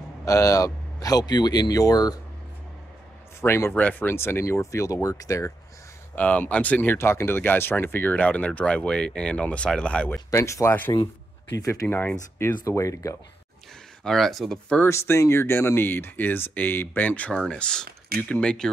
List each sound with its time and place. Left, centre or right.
0.2 s speech: left
3.3 s speech: left
3.7 s speech: left
6.1 s speech: left
10.3 s speech: left
14.0 s speech: centre
14.9 s speech: left; by 18.7 s centre